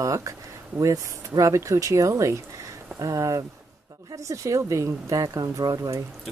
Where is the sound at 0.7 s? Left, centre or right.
Right.